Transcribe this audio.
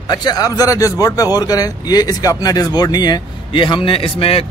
अच्छा, आप ज़रा डैशबोर्ड पे गौर करें, ये इसका अपना डैशबोर्ड नहीं है, ये हमने इसमें